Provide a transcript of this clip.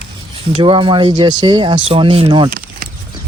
જોવા મળી જશે આ 100ની નોટ.